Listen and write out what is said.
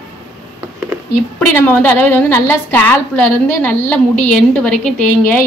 இப்படி நம்ம வந்து அதாவது வந்து நல்லா ஸ்கேல்ப்ல இருந்து நல்ல முடி எண்டு வரைக்கும் தேய்ங்க.